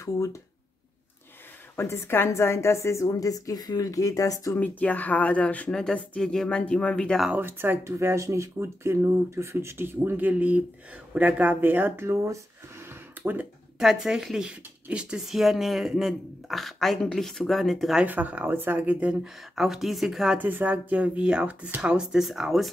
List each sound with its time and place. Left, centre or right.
0.0 s a woman's voice: left
1.8 s a woman's voice: left
4.6 s speech: left
5.7 s speech: centre
7.3 s speech: right
7.8 s speech: right
12.1 s speech: right
12.8 s a sound: right
13.7 s speech: centre
15.1 s speech: centre
18.0 s speech: right
19.2 s speech: centre
20.3 s speech: right
21.8 s speech: centre